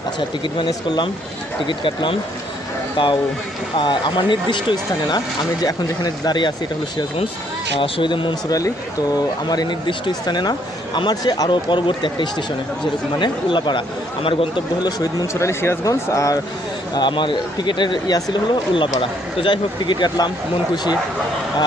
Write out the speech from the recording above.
আচ্ছা, ticket manage করলাম, ticket কাটলাম, তাও আমার নির্দিষ্ট স্থানে না। আমি যে এখন যেখানে দাঁড়িয়ে আছি এটা হলো সিরাজগঞ্জ শহীদ মনসুর আলী। তো আমার এই নির্দিষ্ট স্থানে না, আমার চেয়ে আরও পরবর্তী একটা স্টেশনে, যেরকম মানে উল্লাপাড়া। আমার গন্তব্য হলো শহীদ মনসুর আলী সিরাজগঞ্জ, আর আমার টিকিটের ইয়া ছিল হলো উল্লাপাড়া। তো যাই হোক, টিকিট কাটলাম, মন খুশি।